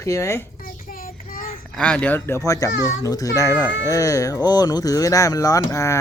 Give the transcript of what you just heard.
เคไหม โอเคค่ะ เดี๋ยวพ่อจับดูหนูถือได้ป่ะเออโอ้หนูถือไม่ได้มันร้อน